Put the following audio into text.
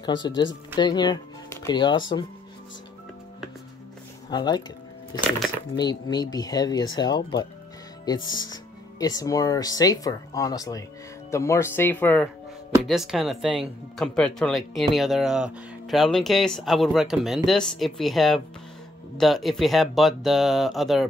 Comes with this thing here, pretty awesome. I like it. This thing may be heavy as hell, but it's more safer, honestly. The more safer with this kind of thing compared to like any other traveling case. I would recommend this if you have bought the other.